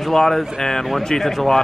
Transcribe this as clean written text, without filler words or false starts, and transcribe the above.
Enchiladas and one cheese enchilada.